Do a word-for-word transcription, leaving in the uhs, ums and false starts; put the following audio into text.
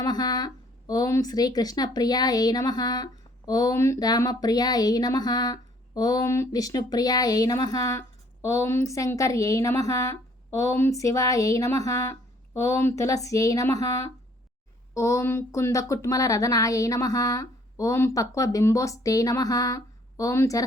నమః. ఓం శ్రీకృష్ణప్రియాయై నమః. ఓం రామప్రియాయై నమః. ఓం విష్ణుప్రియాయై నమః. ఓం శంకర్యై నమః. ఓం శివాయై నమః. ఓం తులస్యై నమః. ఓం కుందకుట్మలరదనాయై నమః. ఓం పక్వబింబోష్ట్యై నమః. ఓం చర.